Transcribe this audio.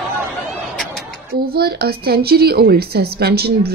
Over a century-old suspension